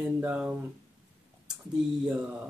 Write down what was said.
And the